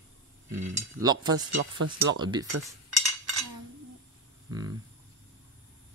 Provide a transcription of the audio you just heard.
Lock first, lock first, lock a bit first.